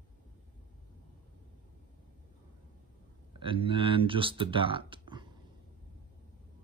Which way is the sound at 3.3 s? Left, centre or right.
Centre.